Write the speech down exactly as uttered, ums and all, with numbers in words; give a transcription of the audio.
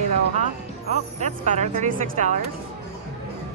Though, huh? Oh, that's better. thirty-six dollars.